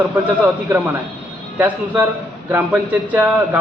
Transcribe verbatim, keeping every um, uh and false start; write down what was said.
सरपंचाचं अतिक्रमण आहे. त्याचनुसार ग्रामपंचायतच्या गाव.